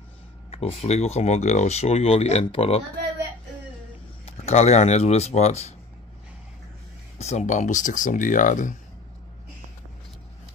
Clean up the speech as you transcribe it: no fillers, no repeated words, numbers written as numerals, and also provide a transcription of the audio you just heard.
Hopefully it will come out good. I will show you all the end product. Kaliania do this part. Some bamboo sticks from the yard.